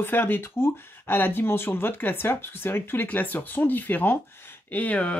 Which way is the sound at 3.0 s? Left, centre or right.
Left.